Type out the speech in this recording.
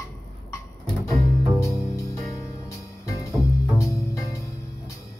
(no speech)